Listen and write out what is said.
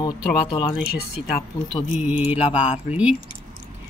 Ho trovato la necessità appunto di lavarli.